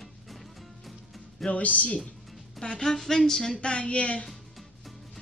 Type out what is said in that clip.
揉细，把它分成大约。